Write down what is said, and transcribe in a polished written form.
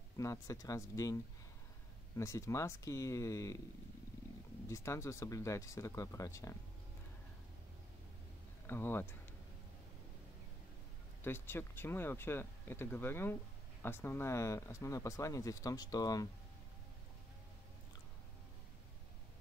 15 раз в день, носить маски, дистанцию соблюдать и все такое прочее. Вот. То есть, к чему я вообще это говорю? Основное послание здесь в том, что